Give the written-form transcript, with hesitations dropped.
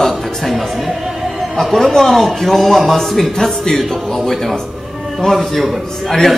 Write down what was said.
たくさんいますね。これも基本はまっすぐに立つっていうところが覚えてます。友道陽子です。ありがとう。